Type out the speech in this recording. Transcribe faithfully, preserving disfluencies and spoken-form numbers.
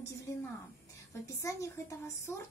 Удивлена. В описаниях этого сорта.